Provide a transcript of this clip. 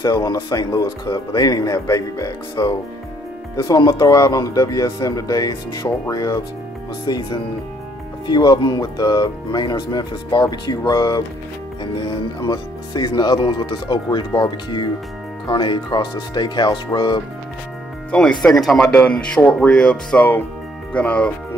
Sell on the St. Louis cut, but they didn't even have baby backs. So this one I'm gonna throw out on the WSM today, some short ribs. I'm gonna season a few of them with the Maynard's Memphis barbecue rub, and then I'm gonna season the other ones with this Oak Ridge barbecue Carne Crosta Steakhouse rub. It's only the second time I've done short ribs, so I'm gonna